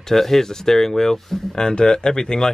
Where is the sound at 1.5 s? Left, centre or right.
Left.